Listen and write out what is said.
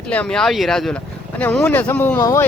એટલે અમે આવીએ રાજુલા. અને હું ને શંભુમાં હોય.